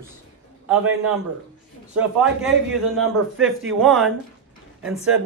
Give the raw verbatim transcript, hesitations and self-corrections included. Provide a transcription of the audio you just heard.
Of a number. So if I gave you the number fifty-one and said,